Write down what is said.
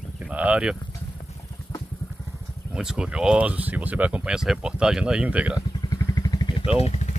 Aqui na área. Muitos curiosos, e você vai acompanhar essa reportagem na íntegra. Então,